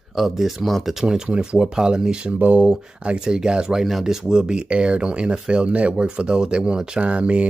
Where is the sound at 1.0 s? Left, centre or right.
Centre.